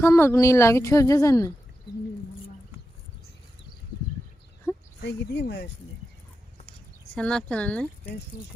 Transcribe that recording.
Kalmaz, bunu illaki çözeceğiz anne. Bilmiyorum vallahi. Sen gideyim mi şimdi? Sen ne yapacaksın anne? Ben şu.